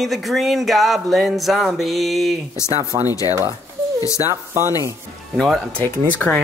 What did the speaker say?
The Green Goblin zombie. It's not funny, Jayla. It's not funny. You know what? I'm taking these crayons.